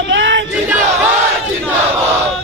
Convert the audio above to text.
जिंदाबाद जिंदाबाद।